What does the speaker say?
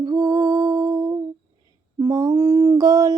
প্ৰভু। মংগল।